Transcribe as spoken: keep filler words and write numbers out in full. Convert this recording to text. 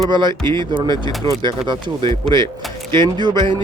সকালবেলায় এই ধরনের চিত্র দেখা যাচ্ছে উদয়পুরে। কেন্দ্রীয় বাহিনী।